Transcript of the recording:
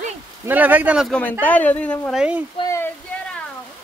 No le afectan los comentarios, dicen por ahí. Pues ya era.